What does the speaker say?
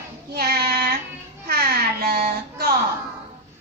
兄拍鑼鼓。